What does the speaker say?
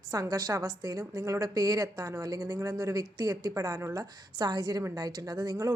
സംഘർഷാവസ്ഥയിലും നിങ്ങളുടെ പേരെത്താനോ അല്ലെങ്കിൽ നിങ്ങളെന്നൊരു വ്യക്തി എത്തിപ്പെടാനുള്ള സാഹചര്യം ഉണ്ടായിട്ടുണ്ട്. അത് നിങ്ങൾ.